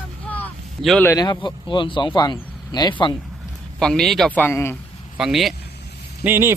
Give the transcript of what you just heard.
เยอะเลยนะครับทุกคนสองฝั่งไหนฝั่งนี้กับฝั่งนี้ นี่นี่